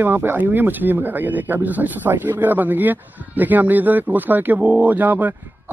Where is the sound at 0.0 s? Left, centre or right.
Right.